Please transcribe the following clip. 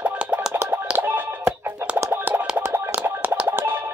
(no speech)